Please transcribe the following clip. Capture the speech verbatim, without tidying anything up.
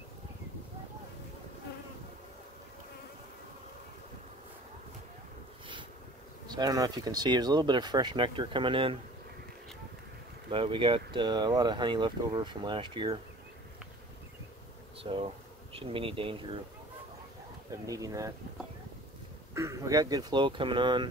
So I don't know if you can see, there's a little bit of fresh nectar coming in, but we got uh, a lot of honey left over from last year, so shouldn't be any danger of needing that. We got good flow coming on.